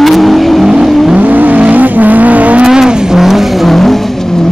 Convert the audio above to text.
(no speech)